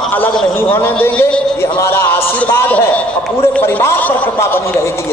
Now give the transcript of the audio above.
अलग नहीं होने देंगे। ये हमारा आशीर्वाद है और पूरे परिवार पर कृपा बनी रहेगी।